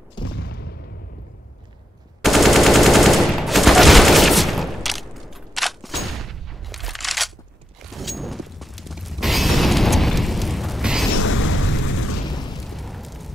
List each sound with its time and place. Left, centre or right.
0.4 s a sound: left
2.2 s machine gun: centre
7.8 s a sound: centre
11.1 s boom: left
12.3 s boom: centre
12.5 s explosion: centre